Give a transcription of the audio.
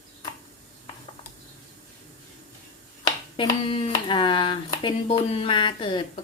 เป็นบุญมาเกิด